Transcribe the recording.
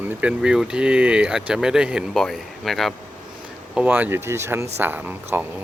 นี่เป็นวิวที่อาจจะไม่ได้เห็นบ่อยนะครับ เพราะว่าอยู่ที่ชั้น 3 ของ